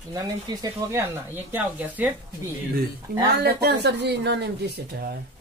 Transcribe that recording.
Non empty set हो गया ना, ये क्या हो गया? Set B. मान लेते हैं sir ji non empty set है।